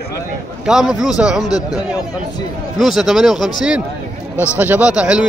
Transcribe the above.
كم فلوسها يا عمدتنا؟ 58. فلوسها 58 بس خشباتها حلوين.